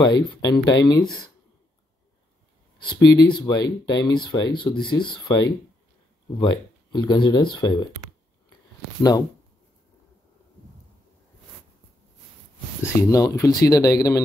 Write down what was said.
5 and time is, speed is y, time is 5, so this is 5y. We'll consider as 5y. Now see, now if you'll see the diagram and